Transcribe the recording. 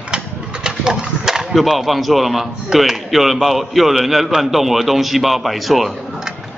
又把我放错了吗？对，又有人在乱动我的东西，把我摆错了。